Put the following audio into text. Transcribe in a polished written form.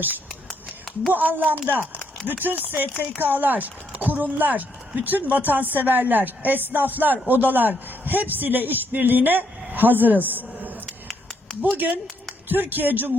Bu anlamda bütün STK'lar, kurumlar, bütün vatanseverler, esnaflar, odalar hepsiyle işbirliğine hazırız. Bugün Türkiye Cumhuriyeti